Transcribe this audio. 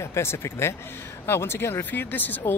Pacific there. Once again, repeat, this is all.